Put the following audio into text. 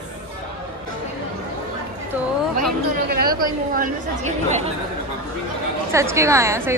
तो हम दोनों के लगा कोई मुंह में सच के सच के कहाँ है, सही।